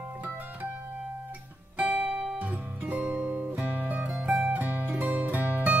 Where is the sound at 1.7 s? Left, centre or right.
Right.